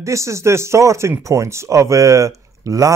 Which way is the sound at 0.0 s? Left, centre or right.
Right.